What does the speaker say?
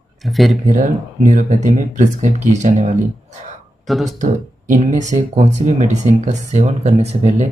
Peripheral neuropathy में prescribe की जाने वाली। तो दोस्तों, इनमें से कौन सी भी मेडिसिन का सेवन करने से पहले।